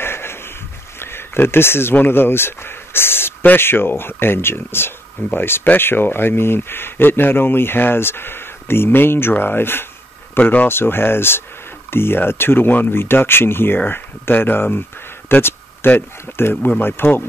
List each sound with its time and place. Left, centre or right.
0.0 s a sound: left
0.9 s speech: left
10.3 s speech: left
10.7 s speech: left